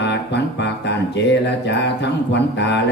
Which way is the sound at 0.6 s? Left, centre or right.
Left.